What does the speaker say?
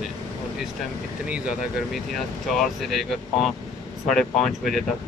और इस टाइम इतनी ज़्यादा गर्मी थी ना, 4 से लेकर 5, 5:30 बजे तक।